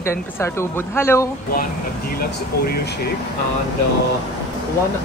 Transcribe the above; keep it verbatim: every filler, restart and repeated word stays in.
Denpasar to Ubud. Hello. One deluxe Oreo shake and uh, one.